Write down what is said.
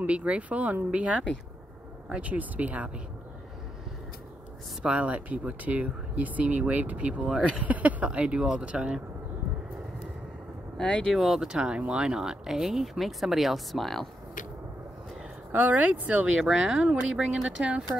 Be grateful and be happy. I choose to be happy. Smile at people too. You see me wave to people. I do all the time. I do all the time. Why not, eh? Make somebody else smile. All right, Sylvia Browne, what are you bringing to town for